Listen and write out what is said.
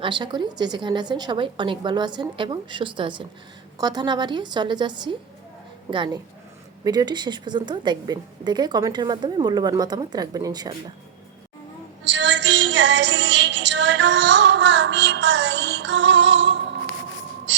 আশা করি যে যেখানে আছেন সবাই অনেক ভালো আছেন এবং সুস্থ আছেন। কথা না বাড়িয়ে চলে যাচ্ছি গানে। ভিডিওটি শেষ পর্যন্ত দেখবেন, দেখে কমেন্টের মাধ্যমে মূল্যবান মতামত রাখবেন ইনশাআল্লাহ। যদি আরেক জনম আমি পাই গো।